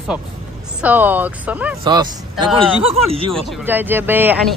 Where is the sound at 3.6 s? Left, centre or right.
Centre.